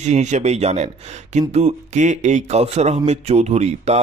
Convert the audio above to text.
হিসেবেই জানেন, কিন্তু কে এই কাউসার আহমেদ চৌধুরী তা